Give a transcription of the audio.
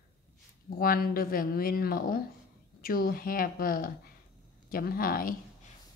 One đưa về nguyên mẫu, to have chấm hỏi.